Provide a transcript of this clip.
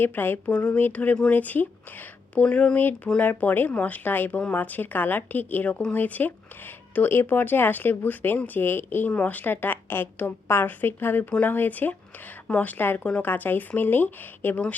প্রায় 15 মিনিট ধরে ভুনেছি। 15 মিনিট ভুনার পরে মশলা এবং মাছের কালার ঠিক এরকম হয়েছে। তো এ পর্যায়ে আসলে বুঝবেন যে এই মশলাটা একদম পারফেক্টভাবে ভুনা হয়েছে, মশলার কোনো কাঁচা স্মেল নেই এবং